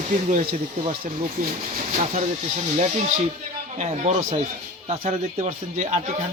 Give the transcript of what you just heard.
Looping রয়েছে, দেখতে পাচ্ছেন লুপিং। তাছাড়া দেখতেছেন ল্যাটিন শিপ, হ্যাঁ, বড় সাইজ। তাছাড়া দেখতে পাচ্ছেন যে আর্টিক।